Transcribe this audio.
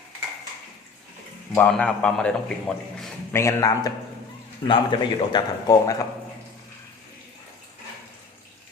วาล์วหน้าปั๊มอะไรต้องปิดหมด ไม่งั้นน้ำมันจะไม่หยุดออกจากถังกรองนะครับ